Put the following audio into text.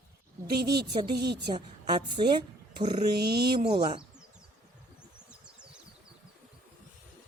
Дивіться, дивіться, а це примула.